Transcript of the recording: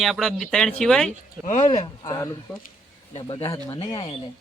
આપણા ત્રણ સિવાય. હા લે. ચાલુ તો. એટલે બગાહત મને આયા લે.